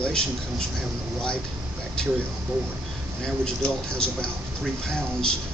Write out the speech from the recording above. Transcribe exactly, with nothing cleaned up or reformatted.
Comes from having the right bacteria on board. An average adult has about three pounds.